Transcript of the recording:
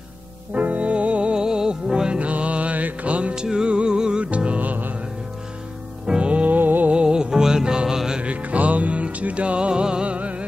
Oh, when I come to die, oh, when I come to die.